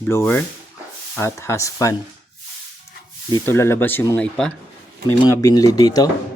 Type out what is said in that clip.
Blower at husk fan. Dito lalabas yung mga ipa. May mga binli dito.